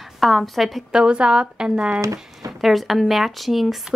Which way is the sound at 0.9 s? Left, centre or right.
Right.